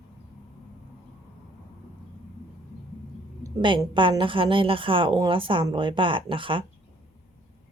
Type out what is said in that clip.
แบ่งปันนะคะในราคาองค์ละ300 บาทนะคะ